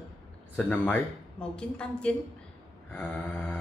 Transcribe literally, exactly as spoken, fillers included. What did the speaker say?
Sinh năm mấy? một chín tám chín. À.